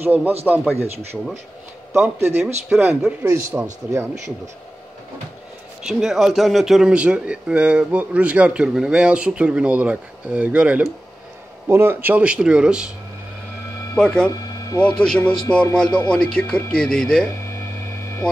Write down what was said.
Olmaz, dampa geçmiş olur. Damp dediğimiz frendir, rezistanstır, yani şudur. Şimdi alternatörümüzü bu rüzgar türbünü veya su türbünü olarak görelim. Bunu çalıştırıyoruz. Bakın, voltajımız normalde 12.47 idi.